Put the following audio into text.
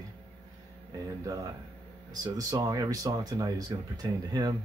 And so the song, every song tonight is going to pertain to him.